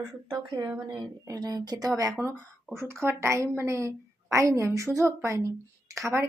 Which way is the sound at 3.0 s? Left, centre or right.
Right.